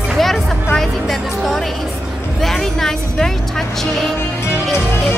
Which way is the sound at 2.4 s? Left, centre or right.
Centre.